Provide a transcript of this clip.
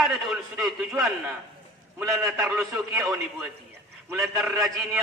Sada do on sude tujuanna. Mula na tarlosok ia on ibuat ia. Mula tarrajin ia